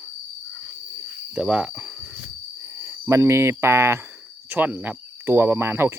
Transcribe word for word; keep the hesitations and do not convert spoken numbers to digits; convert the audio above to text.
แต่ว่า มันมีปลาช่อนนะครับ ตัวประมาณเท่าแข